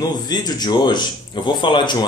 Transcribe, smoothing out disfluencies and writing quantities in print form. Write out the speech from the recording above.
No vídeo de hoje eu vou falar de um